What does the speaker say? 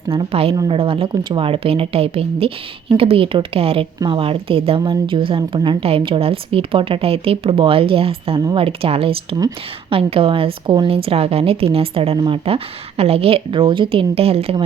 పైన ఉండడం వల్ల కొంచెం వాడిపోయినట్టు అయిపోయింది. ఇంకా బీట్రూట్, క్యారెట్ మా వాడికి తీద్దామని జ్యూస్ అనుకున్నాను, టైం చూడాలి. స్వీట్ పొటాటో అయితే ఇప్పుడు బాయిల్ చేస్తాను, వాడికి చాలా ఇష్టం. ఇంకా స్కూల్ నుంచి రాగానే తినేస్తాడనమాట. అలాగే రోజు తింటే హెల్త్కి.